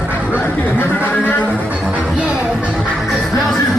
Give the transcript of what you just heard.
Right here, everybody there? Yeah. Y'all see.